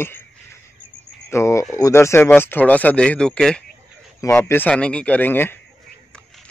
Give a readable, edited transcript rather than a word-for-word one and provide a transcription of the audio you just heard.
तो उधर से बस थोड़ा सा देख दुख के वापस आने की करेंगे।